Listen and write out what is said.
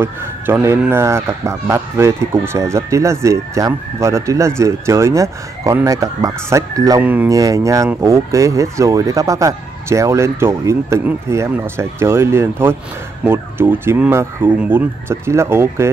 Cho nên các bác bắt về thì cũng sẽ rất là dễ chăm và rất là dễ chơi nhé. Con này các bác xách lông nhẹ nhàng ok hết rồi đấy các bác ạ. Treo lên chỗ yên tĩnh thì em nó sẽ chơi liền thôi. Một chú chim khứu mun rất là ok.